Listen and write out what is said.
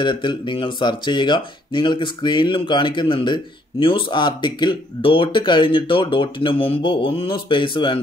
തരത്തിൽ നിങ്ങൾ സെർച്ച് ചെയ്യുക. നിങ്ങൾക്ക് സ്ക്രീനിലും കാണിക്കുന്നുണ്ട് news article. Dot കഴിഞ്ഞിട്ടോ ഡോട്ടിന് മുമ്പോ ഒന്നും സ്പേസ് വേണ്ട.